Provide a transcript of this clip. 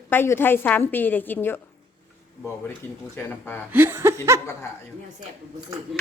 ไปอยู่ไทย3 ปีได้กินเยอะ บอกว่าได้กินกุ้งแช่น้ำปลา กินหมูกระทะอยู่ แนวแซ่บบ่ซื้อกิน.